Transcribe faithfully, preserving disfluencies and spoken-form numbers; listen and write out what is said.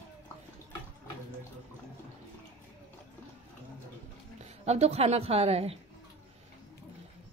अब तो खाना खा रहा है।